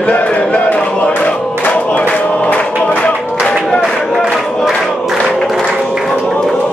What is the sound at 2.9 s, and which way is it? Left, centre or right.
Music, left.